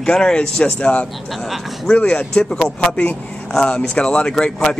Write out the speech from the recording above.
Gunner is just really a typical puppy. He's got a lot of great puppy.